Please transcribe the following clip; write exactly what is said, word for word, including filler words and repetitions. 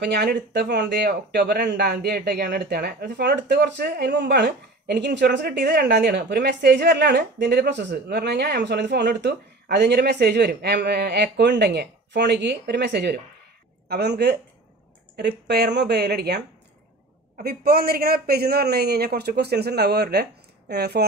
അപ്പോൾ ഞാൻ എടുത്ത ഫോൺ ദേ ഒക്ടോബർ രണ്ടാം തീയതി ആയിട്ടൊക്കെയാണ് എടുത്തതാണ്. പക്ഷേ ഫോൺ എടുത്ത് കുറച്ച് അതിന് മുമ്പാണ്. എനിക്ക് ഇൻഷുറൻസ് കിട്ടിയത് രണ്ടാം തീയതിയാണ്. അപ്പോൾ ഒരു മെസ്സേജ് വരലാണ് ഇതിന്റെ ഒരു പ്രോസസ്സ് എന്ന് പറഞ്ഞു കഴിഞ്ഞാൽ ആമസോണിൽ നിന്ന് ഫോൺ എടുത്തു, അത് കഴിഞ്ഞൊരു മെസ്സേജ് വരും, എക്കോ ഉണ്ടെങ്കിൽ ഫോണിലേക്ക് ഒരു മെസ്സേജ് വരും. അപ്പോൾ നമുക്ക് റിപ്പയർ മൊബൈൽ അടിക്കാം. അപ്പോൾ ഇപ്പോൾ വന്നിരിക്കുന്ന വെബ് പേജ് എന്ന് പറഞ്ഞു കഴിഞ്ഞ് കഴിഞ്ഞാൽ കുറച്ച് ക്വസ്റ്റ്യൻസ് ഉണ്ടാവും അവരുടെ ഫോൺ.